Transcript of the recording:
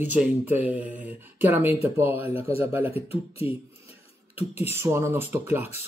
Di gente. Chiaramente poi la cosa bella è che tutti suonano sto clacson.